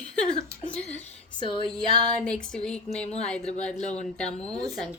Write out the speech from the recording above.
So yeah, next week మేము హైదరాబాద్లో ఉంటాము.